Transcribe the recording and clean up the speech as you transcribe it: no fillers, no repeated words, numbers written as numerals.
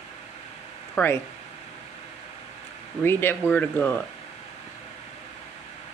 Pray. Read that word of God.